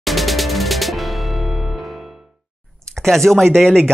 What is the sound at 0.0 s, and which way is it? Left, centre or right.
Music, centre.